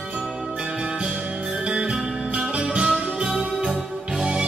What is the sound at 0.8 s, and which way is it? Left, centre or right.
Music, right.